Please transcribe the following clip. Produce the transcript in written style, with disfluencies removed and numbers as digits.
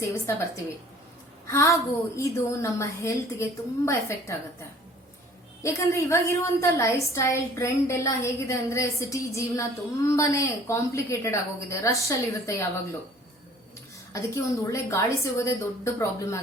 ಸೇವಿಸ್ತಾ ಬರ್ತೀವಿ. ಹಾಗೂ ಇದು ನಮ್ಮ ಹೆಲ್ತ್ಗೆ ತುಂಬಾ ಎಫೆಕ್ಟ್ ಆಗುತ್ತೆ. ಯಾಕಂದ್ರೆ ಇವಾಗಿರುವಂತ life style trend ಎಲ್ಲ ಹೇಗಿದೆ ಅಂದ್ರೆ, ಸಿಟಿ ಜೀವನ ತುಂಬಾನೇ ಕಾಂಪ್ಲಿಕೇಟೆಡ್ ಆಗೋಗಿದೆ. ರಶ್ ಅಲ್ಲಿ ಇರುತ್ತೆ ಯಾವಾಗ್ಲೂ. ಅದಕ್ಕೆ ಒಂದು ಒಳ್ಳೆ ಗಾಳಿ ಸಿಗೋದೇ ದೊಡ್ಡ ಪ್ರಾಬ್ಲಮ್.